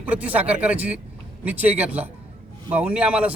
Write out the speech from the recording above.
प्रती साकार करायची निश्चय घेतला. भाऊंनी आम्हाला.